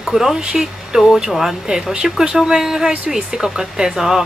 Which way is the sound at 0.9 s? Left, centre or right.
Centre.